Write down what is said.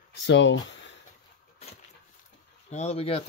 So now that we got